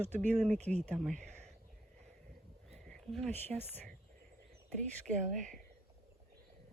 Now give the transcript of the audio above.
Жовто-білими квітами. Ну, а зараз трішки, але.